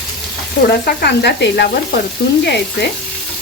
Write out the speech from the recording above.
थोडासा कांदा तेलावर परतून घ्यायचे.